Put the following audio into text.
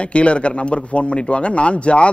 கீழே இருக்கிற நம்பருக்கு ஃபோன் பண்ணிட்டு வாங்க. நான் ஜாதகம்.